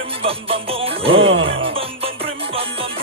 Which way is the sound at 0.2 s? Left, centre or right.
Right.